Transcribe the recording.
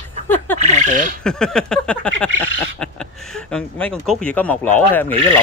Không thiệt. Mấy con cút chỉ có một lỗ thôi, em nghĩ cái lỗ.